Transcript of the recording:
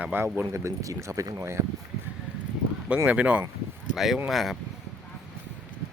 บ้าวบนก็ดึงกินเข้าไปจังหน่อยครับ เบิ้งเลยพี่น้องไหลลงมาครับ